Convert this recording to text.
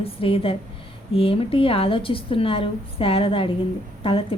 శ్రీధర్. ఏమిటి ఆలోచిస్తున్నారు? శారద అడిగింది. తల.